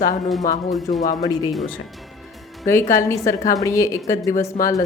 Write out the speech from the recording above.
ઉત્સાહનો માહોલ જોવા મળી રહ્યો છે. ગઈકાલની સરખામણીએ એક જ દિવસમાં.